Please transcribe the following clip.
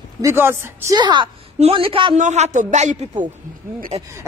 Because Monica know how to buy you people.